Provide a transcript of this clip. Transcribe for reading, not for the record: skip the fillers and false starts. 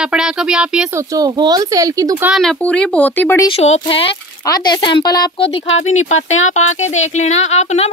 पड़ा। कभी आप ये सोचो, होलसेल की दुकान है पूरी, बहुत ही बड़ी शॉप है। आधे सैंपल आपको दिखा भी नहीं पाते हैं, आप आके देख लेना। आप ना।